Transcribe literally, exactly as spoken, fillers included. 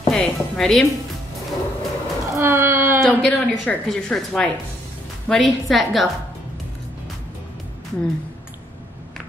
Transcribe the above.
Okay, ready? Um, Don't get it on your shirt because your shirt's white. Ready, set, go. Mm.